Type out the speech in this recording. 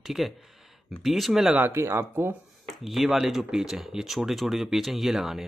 ठीक है। बीच में लगा के आपको ये वाले जो पेच हैं, ये छोटे छोटे जो पेच हैं, ये लगाने हैं।